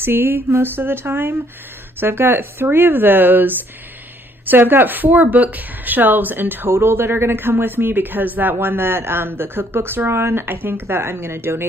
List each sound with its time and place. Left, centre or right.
0.0 s a woman's voice: right
6.7 s speech: right